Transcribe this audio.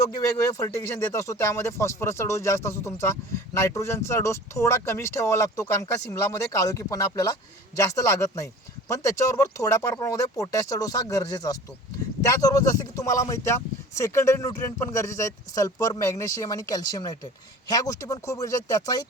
योग्य वेगवेगळे फर्टिगेशन देत असतो. त्यामध्ये फॉस्फरसचा डोस जास्त असतो तुमचा, नायट्रोजनचा डोस थोडा कमीच ठेवावा लागतो, कारण का सिमलामध्ये काळोखीपणा आपल्याला जास्त लागत नाही. पण त्याच्याबरोबर थोड्याफार प्रमाणामध्ये पोटॅशचा डोस हा गरजेचा असतो. त्याचबरोबर जसं की तुम्हाला माहिती आहे, सेकंडरी न्यूट्रिएंट पण गरजेचे आहेत, सल्फर, मॅग्नेशियम आणि कॅल्शियम नायट्रेट ह्या गोष्टी पण खूप गरजेच्या आहेत. त्याचाही.